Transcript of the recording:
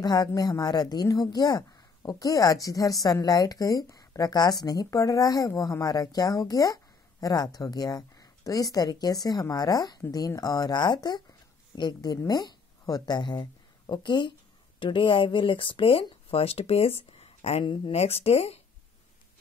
भाग में हमारा दिन हो गया। ओके, आज इधर सनलाइट का प्रकाश नहीं पड़ रहा है, वो हमारा क्या हो गया, रात हो गया। तो इस तरीके से हमारा दिन और रात एक दिन में होता है। Okay, today I will explain first page and next day.